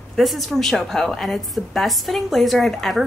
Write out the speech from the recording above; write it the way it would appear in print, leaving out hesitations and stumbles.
This is from Showpo, and it's the best fitting blazer I've ever